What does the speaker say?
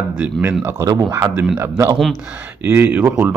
من اقاربهم، حد من أبنائهم، يروحوا.